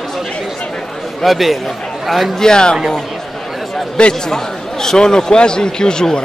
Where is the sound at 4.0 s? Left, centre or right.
Left.